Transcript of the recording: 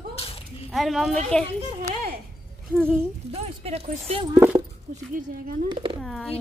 और मम्मी के है दो इस पे रखो, इस पे वहाँ कुछ गिर जाएगा ना। हाँ।